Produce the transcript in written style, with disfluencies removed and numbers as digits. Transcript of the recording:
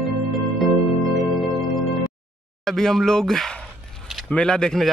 अभी हम लोग मेला देखने जा।